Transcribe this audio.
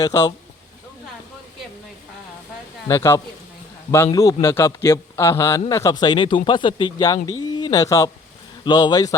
นะครับ สงสารคนเก็บหน่อยค่ะพระอาจารย์ นะครับ เก็บหน่อยค่ะ บางรูปนะครับ เก็บอาหารนะครับ ใส่ในถุงพลาสติกอย่างดีนะครับ รอไว้